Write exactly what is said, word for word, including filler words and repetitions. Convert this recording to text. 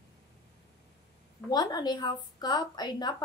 One and a half cup ay napaka